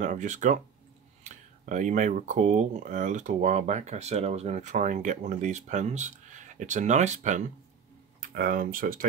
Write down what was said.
That I've just got. You may recall a little while back I said I was going to try and get one of these pens. It's a nice pen, so it's